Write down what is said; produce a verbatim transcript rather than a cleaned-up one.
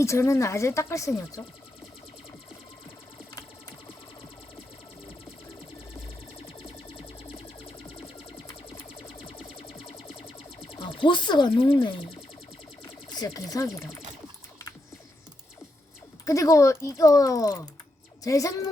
저는 아재 딱갈색이었죠. 아, 보스가 녹네. 진짜 개사기다. 그리고 이거 재생.